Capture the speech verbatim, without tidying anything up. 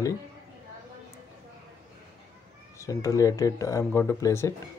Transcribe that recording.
Centrally at it I am going to place it.